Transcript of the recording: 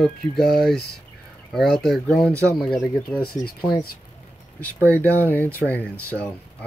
Hope you guys are out there growing something. I got to get the rest of these plants sprayed down, and it's raining. So, all